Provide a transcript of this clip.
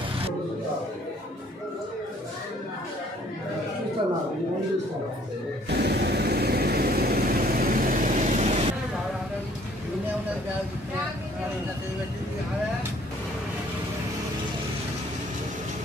చూస్తాను.